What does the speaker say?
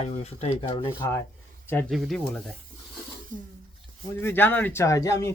ওই ওষুধটা এই কারণে খায়, চ্যাট জিপিটি বলে দেয়। তোমার যদি জানার ইচ্ছা হয় যে আমি।